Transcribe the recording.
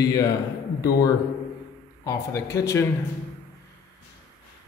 The door off of the kitchen.